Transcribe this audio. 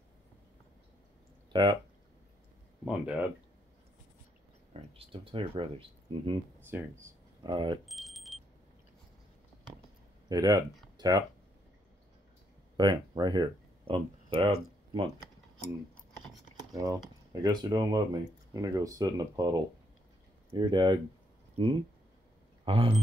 Tap. Come on, Dad. All right, just don't tell your brothers. Mm-hmm. Serious. All right. Hey, Dad. Tap. Bam, right here. Dad, come on. Well, I guess you don't love me. I'm gonna go sit in a puddle. Here, Dad. Hmm?